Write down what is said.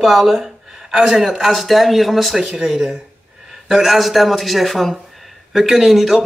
Ophalen. En we zijn naar het AZM hier in Maastricht gereden. Nou, het AZM had gezegd van, we kunnen je niet op.